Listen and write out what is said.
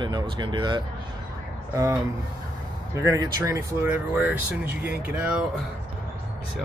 Didn't know it was gonna do that. You're gonna get tranny fluid everywhere as soon as you yank it out. See